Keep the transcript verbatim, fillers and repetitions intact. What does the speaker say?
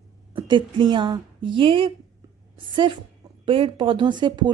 तितलियाँ, ये सिर्फ पेड़ पौधों से फूल।